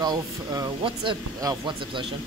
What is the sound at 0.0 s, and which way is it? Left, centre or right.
Speech, centre.